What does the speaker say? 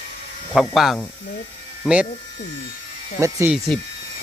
ความกว้าง เมตร เมตร เมตรสี่ เมตร40